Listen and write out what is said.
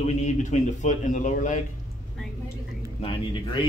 Do we need between the foot and the lower leg? 90 degrees. 90 degrees.